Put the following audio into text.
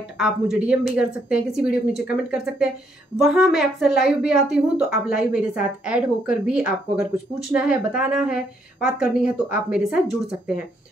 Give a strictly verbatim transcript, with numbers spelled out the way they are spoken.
आप मुझे D M भी कर सकते हैं, किसी वीडियो के नीचे कमेंट कर सकते हैं। वहां मैं अक्सर लाइव भी आती हूँ, तो आप लाइव मेरे साथ ऐड होकर भी आपको अगर कुछ पूछना है, बताना है, बात करनी है तो आप मेरे साथ जुड़ सकते हैं।